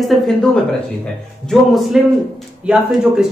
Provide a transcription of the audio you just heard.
सिर्फ हिंदू में प्रचलित है। जो मुस्लिम या फिर जो